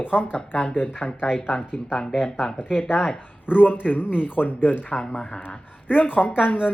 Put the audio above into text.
ข้องกับการเดินทางไกลต่างถิ่นต่างแดนต่างประเทศได้ รวมถึงมีคนเดินทางมาหา เรื่องของการเงิน